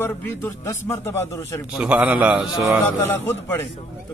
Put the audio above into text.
پر بھی 10 مرتبہ درود شریف پڑھو۔ سبحان الله، سبحان اللہ تعالیٰ خود پڑھے۔